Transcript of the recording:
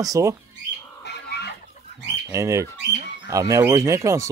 Cansou. Hein, nego? A Mel hoje nem cansou.